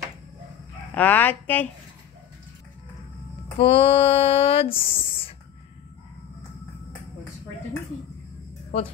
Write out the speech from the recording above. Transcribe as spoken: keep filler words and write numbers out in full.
Okay. Foods. Foods for tonight. Foods.